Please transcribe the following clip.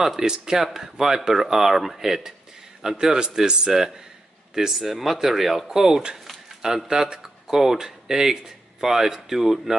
Is cap wiper arm head, and there is this material code, and that code 8529.